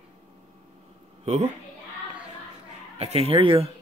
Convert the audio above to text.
Who? I can't hear you.